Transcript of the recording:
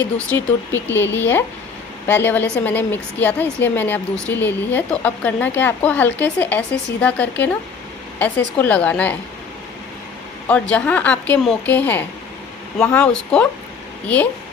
दूसरी टूथपिक ले ली है, पहले वाले से मैंने मिक्स किया था इसलिए मैंने अब दूसरी ले ली है। तो अब करना क्या है, आपको हल्के से ऐसे सीधा करके ना ऐसे इसको लगाना है और जहाँ आपके मोके हैं वहाँ उसको ये।